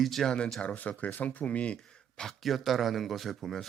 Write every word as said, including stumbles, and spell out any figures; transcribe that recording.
의지하는 자로서 그의 성품이 바뀌었다라는 것을 보면서.